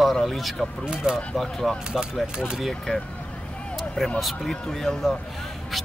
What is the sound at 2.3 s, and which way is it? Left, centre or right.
Speech, centre.